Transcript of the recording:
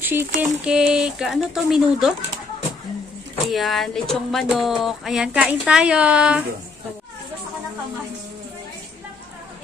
Chicken cake. Ano to, minudo? Ayan, lechong manok. Ayan, kain tayo.